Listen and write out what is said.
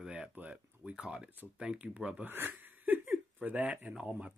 For that, but we caught it. So thank you, brother, for that and all my